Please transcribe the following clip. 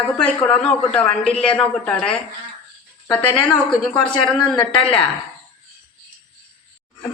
പോയിക്കണോ നോക്കട്ടോ, വണ്ടി ഇല്ലേ നോക്കട്ടോ. അവിടെ ഇപ്പൊ തന്നെ നോക്ക്, ഇനി കുറച്ചു നേരം നിന്നിട്ടല്ല.